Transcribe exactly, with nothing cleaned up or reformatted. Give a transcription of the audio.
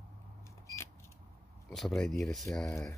Non saprei dire se è.